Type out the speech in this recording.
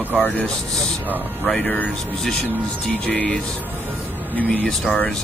Artists, writers, musicians, DJs, new media stars.